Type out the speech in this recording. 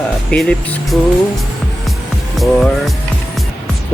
Phillips screw or